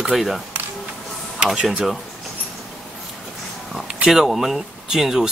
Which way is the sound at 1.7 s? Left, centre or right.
Centre.